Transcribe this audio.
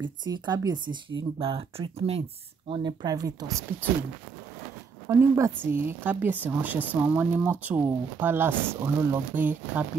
Tí kábíyèsí ṣe ń gba treatment, wọ́n ní private hospital. Wọ́n nígbà tí kábíyèsí ránṣẹ́ sí wọn, wọ́n ní mọ́tò palace ló lọ gbé kábíyèsí.